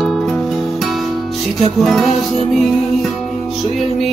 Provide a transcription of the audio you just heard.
Si te acuerdas de mí, soy el mismo.